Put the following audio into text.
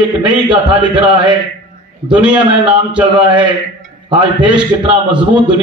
एक नई गाथा लिख रहा है, दुनिया में नाम चल रहा है। आज देश कितना मजबूत दुनिया।